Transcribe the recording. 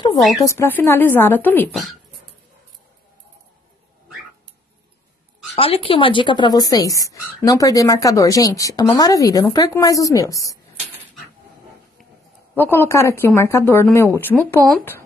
Voltas pra finalizar a tulipa. Olha aqui uma dica pra vocês, não perder marcador, gente, é uma maravilha, eu não perco mais os meus. Vou colocar aqui o marcador no meu último ponto.